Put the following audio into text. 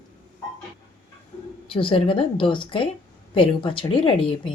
చూసారు కదా, దోసకాయ పెరుగు పచ్చడి రెడీ అయిపోయింది.